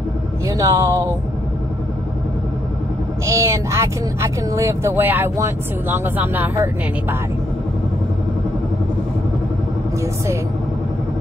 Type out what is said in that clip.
You know, and I can live the way I want to, long as I'm not hurting anybody. You see.